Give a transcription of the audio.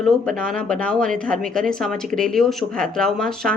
બનાવવાના બનાવો અને ધાર્મિક અને સામાજિક રેલીઓ, શોભાયાત્રાઓમાં.